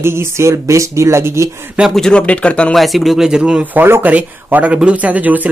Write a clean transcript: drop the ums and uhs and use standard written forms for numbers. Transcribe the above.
लगेगी, cell best deal लगेगी, मैं आपको जरूर अपडेट करता रहूंगा। ऐसी वीडियो के लिए जरूर फॉलो करें और अगर वीडियो पसंद आए तो जरूर से।